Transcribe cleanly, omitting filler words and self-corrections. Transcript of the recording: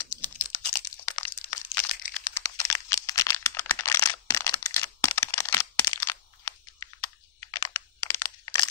(no speech)